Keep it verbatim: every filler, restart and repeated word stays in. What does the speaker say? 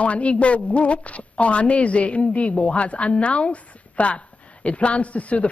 An Igbo group, Ohanaeze Ndigbo, has announced that it plans to sue the